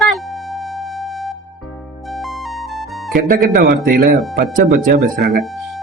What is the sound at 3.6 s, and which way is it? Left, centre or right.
A man's voice, right.